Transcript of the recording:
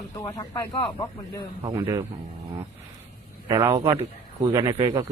ตัวทักไปก็บล็อกเหมือนเดิม เพราะเหมือนเดิมอ๋อ แต่เราก็คุยกันในเฟซก็คือ